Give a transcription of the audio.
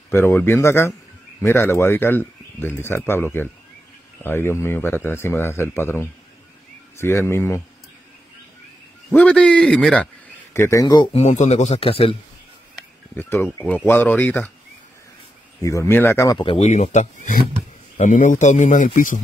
Pero volviendo acá, mira, le voy a dedicar deslizar para bloquear. Ay, Dios mío, espérate, a ver si me deja hacer el patrón. Sí, es el mismo. ¡Wibiti! Mira, que tengo un montón de cosas que hacer. Esto lo cuadro ahorita. Y dormí en la cama porque Willy no está. A mí me gusta dormir más en el piso.